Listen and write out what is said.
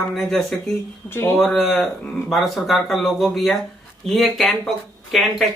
हमने जैसे कि, और भारत सरकार का लोगो भी है। ये can pack.